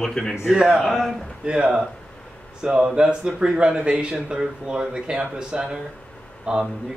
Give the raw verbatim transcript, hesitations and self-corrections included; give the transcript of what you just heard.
Looking in here. Yeah, yeah. So that's the pre-renovation third floor of the campus center. Um, you